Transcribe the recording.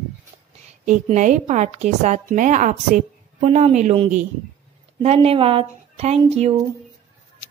एक नए पाठ के साथ मैं आपसे पुनः मिलूंगी। धन्यवाद। Thank you.